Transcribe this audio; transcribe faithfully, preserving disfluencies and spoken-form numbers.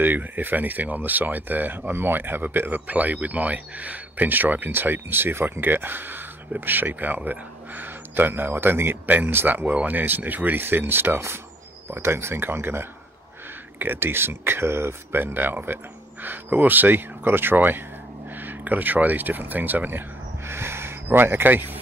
Do, if anything, on the side there. I might have a bit of a play with my pinstriping tape and see if I can get a bit of a shape out of it. Don't know. I don't think it bends that well. I know it's, it's really thin stuff, but I don't think I'm gonna get a decent curve bend out of it. But we'll see. I've got to try. Got to try these different things, haven't you? Right, okay.